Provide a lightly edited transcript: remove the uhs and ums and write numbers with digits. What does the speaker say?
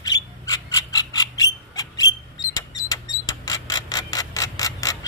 (no speech)